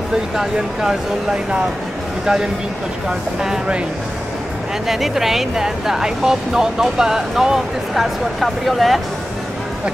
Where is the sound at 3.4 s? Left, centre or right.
Centre.